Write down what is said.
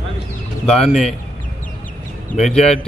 దాన్ని మెజార్టీ.